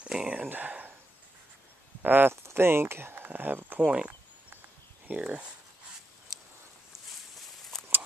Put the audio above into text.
And I think I have a point here.